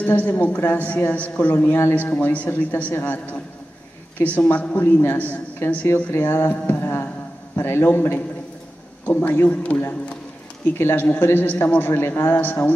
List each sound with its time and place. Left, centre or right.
0.0 s a woman's voice: left
4.4 s a woman's voice: left
6.7 s a sound: left
7.5 s a man's voice: left
10.8 s a man's voice: left